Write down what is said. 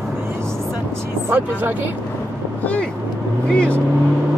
Virgen Santísima. What is aquí? Sí, easy.